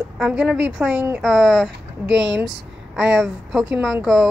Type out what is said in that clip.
I'm gonna be playing games. I have Pokemon Go.